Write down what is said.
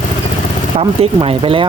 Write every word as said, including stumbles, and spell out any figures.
ปั๊มติ๊กใหม่ไปแล้ว